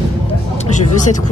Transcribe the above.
Je veux cette couleur.